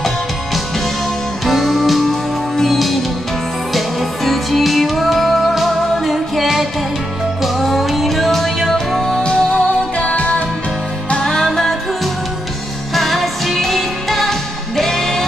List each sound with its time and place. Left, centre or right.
1.4 s music: centre
9.2 s music: left
11.5 s music: centre